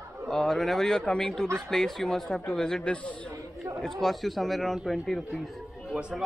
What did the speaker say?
Or whenever you are coming to this place, you must have to visit this. It costs you somewhere around 20 rupees.